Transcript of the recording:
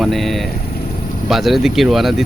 মানে বাজারের দিকে রওনা।